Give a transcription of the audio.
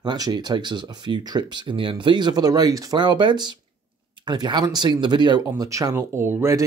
And actually it takes us a few trips in the end. These are for the raised flower beds. And if you haven't seen the video on the channel already,